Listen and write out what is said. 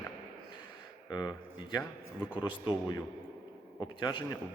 Я використовую обтяження.